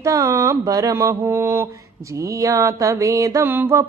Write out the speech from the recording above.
पीताम्बरमहो जीयात वेदं।